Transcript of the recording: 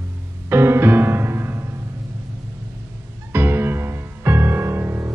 (no speech)